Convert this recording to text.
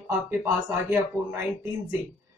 आपके पास आ गया upon 19 j।